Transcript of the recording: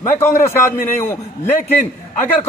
मैं कांग्रेस का आदमी नहीं हूं, लेकिन अगर।